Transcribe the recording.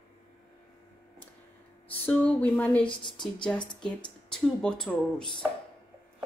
So we managed to just get 2 bottles.